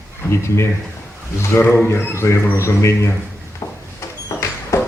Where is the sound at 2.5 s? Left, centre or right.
Left.